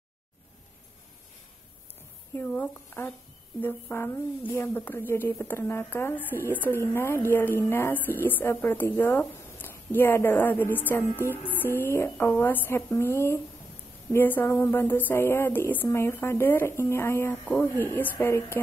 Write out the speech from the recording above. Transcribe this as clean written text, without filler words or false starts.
He work at the farm. Dia bekerja di peternakan. She is Lina. Dia Lina. She is a pretty girl. Dia adalah gadis cantik. She always help me. Dia selalu membantu saya. This is my father. Ini ayahku. He is very kind.